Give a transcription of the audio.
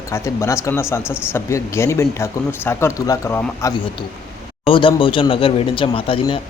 ખાતે બનાસકાંઠાના સાંસદ સભ્ય ગેનીબેન ઠાકોરનું સાકરતુલા કરવામાં આવ્યું હતું. બહુધામ બહુચર નગર વેડંચા માતાજીને.